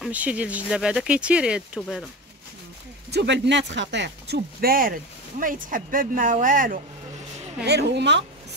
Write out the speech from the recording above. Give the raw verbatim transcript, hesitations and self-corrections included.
ماشي ديال الجلابه، هذا كيتيري هاد الثوب هذا. توب البنات خطير، توب بارد وما يتحبب ما والو، غير هما.